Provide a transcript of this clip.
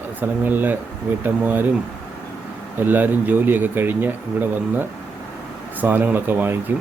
സ്ഥലങ്ങളിലെ വീട്ടമ്മമാരും എല്ലാവരും ജോലിയൊക്കെ കഴിഞ്ഞ് ഇവിടെ വന്ന് സാധനങ്ങളൊക്കെ വാങ്ങിക്കും.